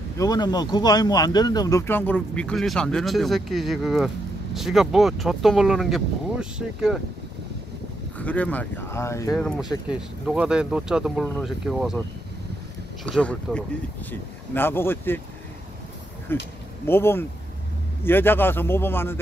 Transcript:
요번에 뭐 그거 아니면 안 되는데 뭐 넓적한 거로 미끌려서 안 되는데. 미친 새끼지 그거. 지가 뭐 좆도 모르는 게 뭐 새끼. 그래 말이야. 아이고. 개놈의 새끼 노가다에 노자도 모르는 새끼가 와서 주접을 떨어. 씨, 나보고 씨 모범 여자가 와서 모범하는데.